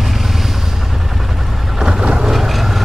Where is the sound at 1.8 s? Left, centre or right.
Centre.